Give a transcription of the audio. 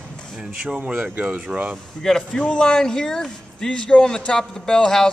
And show them where that goes, Rob. We got a fuel line here. These go on the top of the bell housing.